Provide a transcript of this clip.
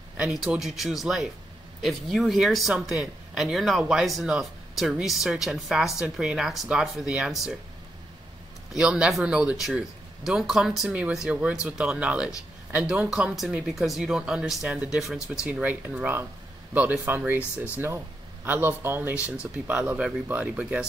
And he told you choose life. If you hear something and you're not wise enough to research and fast and pray and ask God for the answer, you'll never know the truth. Don't come to me with your words without knowledge. And don't come to me because you don't understand the difference between right and wrong about if I'm racist. No. I love all nations of people. I love everybody. But guess